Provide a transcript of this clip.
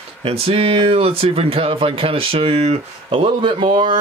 And see, let's see if I can kind of show you a little bit more.